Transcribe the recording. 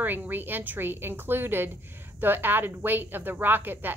During re-entry included the added weight of the rocket that